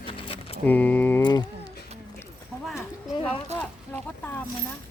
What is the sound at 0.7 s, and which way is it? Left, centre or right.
Speech, centre.